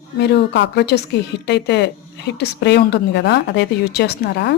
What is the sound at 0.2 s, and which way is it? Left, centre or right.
A woman's voice, left.